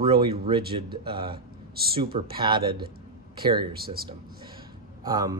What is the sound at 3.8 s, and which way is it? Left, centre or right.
Speech, right.